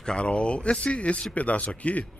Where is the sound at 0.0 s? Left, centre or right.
Left.